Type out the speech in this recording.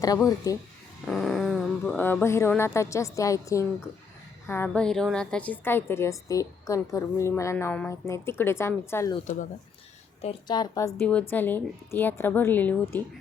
यात्रा भरते, भैरवनाथाची असते I think. हां, भैरवनाथाचीच काहीतरी असते, कन्फर्मली मला नाव माहीत नाही. तिकडेच आम्ही चाललो होतो बघा. तर 4-5 दिवस झाले ती यात्रा भरलेली होती.